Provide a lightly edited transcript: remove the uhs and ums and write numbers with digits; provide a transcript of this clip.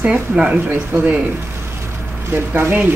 Hacer el resto del cabello.